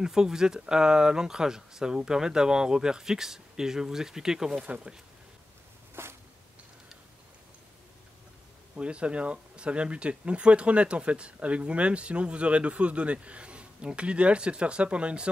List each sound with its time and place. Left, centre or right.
0.0 s speech: centre
4.6 s speech: right
6.0 s a sound: right
8.7 s speech: right